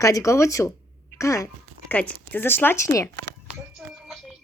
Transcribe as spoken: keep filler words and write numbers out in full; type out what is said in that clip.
Кать, го оцю. Кать, Кать, ти зайшла чи ні?